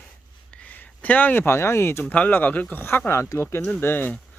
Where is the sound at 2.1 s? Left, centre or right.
Left.